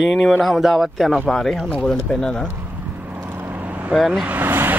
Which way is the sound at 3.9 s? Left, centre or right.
Centre.